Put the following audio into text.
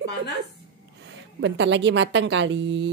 Panas. Bentar lagi matang kali.